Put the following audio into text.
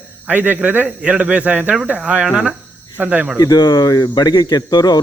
5 ಎಕರೆ ಇದೆ, 2 ಬೇಸಾಯ ಅಂತ ಹೇಳ್ಬಿಟ್ಟು ಆ ಹಣನ ಸಂದಾಯ ಮಾಡೋದು. ಇದು ಬಡಗಿ ಕೆತ್ತೋರು.